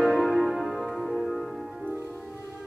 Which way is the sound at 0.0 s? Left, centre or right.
Centre.